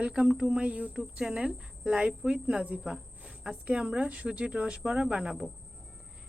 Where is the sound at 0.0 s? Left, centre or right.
Centre.